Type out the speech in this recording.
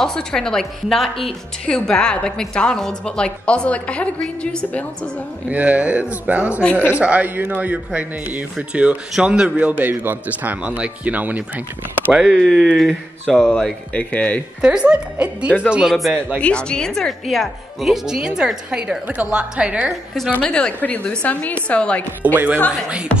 Also trying to like not eat too bad, like McDonald's, but like also like I had a green juice, it balances out. You know? Yeah, it's balancing. It's all right, you know you're pregnant, you eat for two. Show them the real baby bump this time, unlike, you know, when you pranked me. Wait, so like, AKA. There's like, these jeans, There's a little bit like these jeans are, yeah, these jeans are tighter, like a lot tighter, because normally they're like pretty loose on me, so like. Oh, wait, wait, wait, wait.